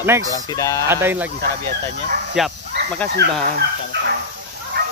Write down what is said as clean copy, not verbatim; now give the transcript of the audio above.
Next, Kurang tidak adain lagi. Cara biasanya. Siap. Makasih, Bang. Sama-sama.